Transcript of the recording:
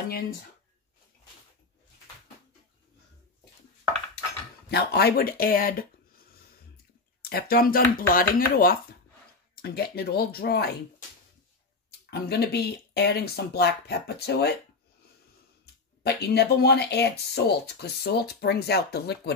Onions. Now I would add, after I'm done blotting it off and getting it all dry, I'm going to be adding some black pepper to it. But you never want to add salt because salt brings out the liquid.